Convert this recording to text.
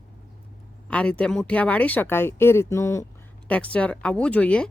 આ રીતે મુઠિયા વાળી શકાય એ રીતનું ટેક્સચર આવવું જોઈએ.